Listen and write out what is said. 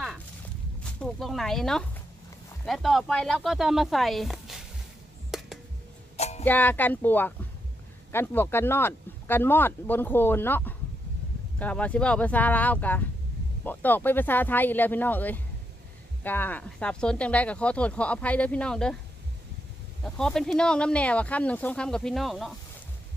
ถูกตรงไหนเนาะ และต่อไปแล้วก็จะมาใส่ ยากันปลวก กันปลวกกันนอด กันมอดบนโคนเนาะ กะว่าสิเว้าภาษาลาวกะ ตอกไปภาษาไทยอีกแล้วพี่น้องเอ้ย กะสับสนจังใดกะขอโทษขออภัยเด้อพี่น้องเด้อ กะขอเป็นพี่น้องนำแน่ว่าคำหนึ่งสองคำกับพี่น้องเนาะ